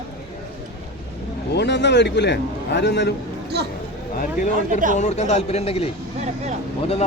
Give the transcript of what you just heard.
Phone വന്നാ മേടിക്കൂലേ? ആര് വന്നാലും, ആർക്കെങ്കിലും ഓനക്കൊരു ഫോൺ കൊടുക്കാൻ താല്പര്യം ഉണ്ടെങ്കിലേ ഓന്റെ.